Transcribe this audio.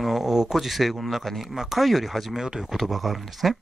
の故事成語の中に、快より始めようという言葉があるんですね。